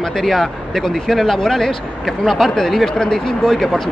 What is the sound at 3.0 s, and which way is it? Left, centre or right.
Speech, centre.